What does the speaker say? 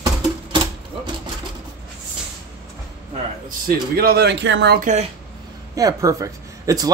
All right, let's see. Did we get all that on camera okay? Yeah, perfect. It's